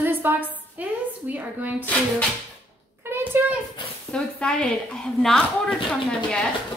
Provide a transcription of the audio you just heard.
This box is, we are going to cut into it. So excited. I have not ordered from them yet.